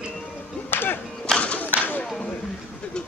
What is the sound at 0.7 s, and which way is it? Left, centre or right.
Music, left.